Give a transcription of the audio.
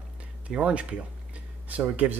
the orange peel. So it gives